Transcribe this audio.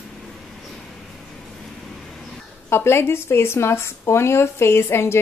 Apply this face mask on your face and